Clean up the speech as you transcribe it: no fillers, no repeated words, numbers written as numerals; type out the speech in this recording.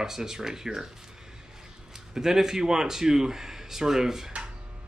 Process right here. But then if you want to sort of